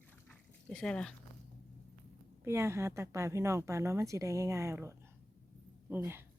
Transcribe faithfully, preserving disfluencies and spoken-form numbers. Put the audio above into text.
ไปใช่ละ ไปย่างหาตักปลาพี่น้องปลาเนาะมันสิได้ง่ายๆเอาโลด นี่ไง